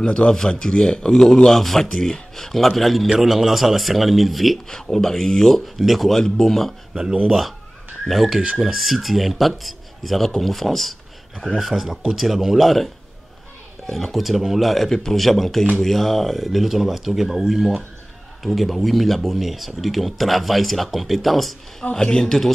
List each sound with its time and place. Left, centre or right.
0.0 s speech: left
0.3 s speech: centre
6.9 s speech: centre
13.9 s speech: centre